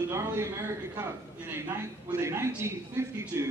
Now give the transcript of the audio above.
The Darley America Cup with a 1952